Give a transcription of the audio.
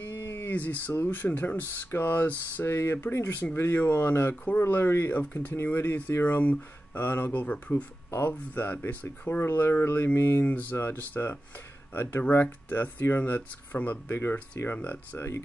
Easy solution. Terrence Scoz, a pretty interesting video on a corollary of continuity theorem, and I'll go over proof of that. Basically, corollary means just a direct theorem that's from a bigger theorem that's you